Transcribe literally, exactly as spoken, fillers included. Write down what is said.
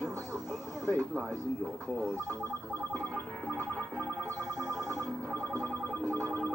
Fate lies in your paws.